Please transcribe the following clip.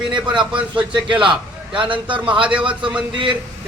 पण आपण स्वच्छ केला. त्यानंतर महादेवाचं मंदिर.